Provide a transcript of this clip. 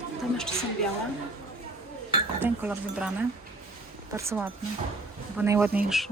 Tam jeszcze są białe. Ten kolor wybrany. Bardzo ładny. Chyba najładniejszy.